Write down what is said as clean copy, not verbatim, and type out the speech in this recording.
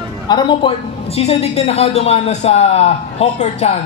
Aram mo po, sisay digdi nakaduman na sa Hawker Chan?